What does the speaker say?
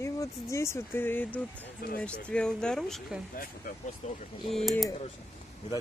И вот здесь вот идут, значит, велодорожка. И